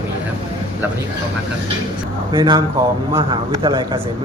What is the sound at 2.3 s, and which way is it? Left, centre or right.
Speech, centre.